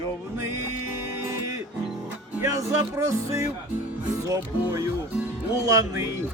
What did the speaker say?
Човни. Я запросив з собою улани.